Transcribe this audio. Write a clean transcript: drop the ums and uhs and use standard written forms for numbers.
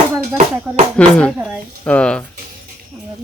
ব্যবসা করে। ও।